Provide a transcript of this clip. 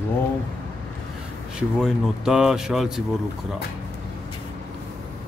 Om și voi nota și alții vor lucra.